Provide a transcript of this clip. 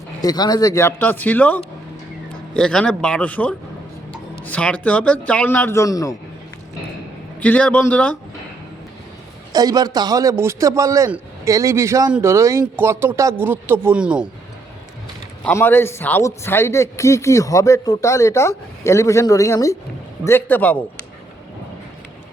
এখানে যে গ্যাপটা ছিল, এখানে 1200 ছাড়তে হবে জালনার জন্য। ক্লিয়ার বন্ধুরা? এইবার তাহলে বুঝতে পারলেন এলিভেশন ড্রয়িং কতটা গুরুত্বপূর্ণ। আমার এই সাউথ সাইডে কি কি হবে টোটাল, এটা এলিভেশন ড্রয়িং আমি দেখতে পাবো।